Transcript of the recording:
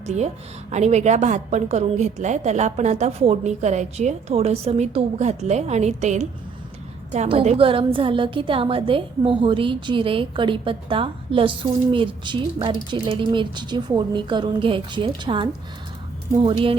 आहे आणि वेगळा भात पण करून घेतला आहे. त्याला आपण आता फोडणी करायची आहे. थोडंसं मी तूप घातलं आहे आणि तेल. त्यामध्ये तूप गरम झालं की त्यामध्ये मोहरी, जिरे, कढीपत्ता, लसूण, मिरची, बारीक चिरलेली मिरचीची फोडणी करून घ्यायची आहे. छान मोहरी आणि